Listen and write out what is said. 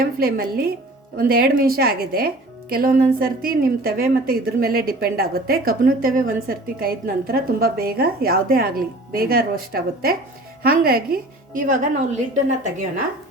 ಫ್ಲೇಮಲ್ಲಿ ಒಂದು 2 ನಿಮಿಷ ಆಗಿದೆ. ಕೆಲವೊಂದೊಂದು ಸರ್ತಿ ನಿಮ್ಮ ತವೆ ಮತ್ತು ಇದ್ರ ಮೇಲೆ ಡಿಪೆಂಡ್ ಆಗುತ್ತೆ. ಕಬ್ಬಣ ತವೆ ಒಂದು ಸರ್ತಿ ಕಾಯ್ದ ನಂತರ ತುಂಬ ಬೇಗ, ಯಾವುದೇ ಆಗಲಿ ಬೇಗ ರೋಸ್ಟ್ ಆಗುತ್ತೆ. ಹಾಗಾಗಿ ಇವಾಗ ನಾವು ಲಿಡ್ಡನ್ನು ತೆಗೆಯೋಣ.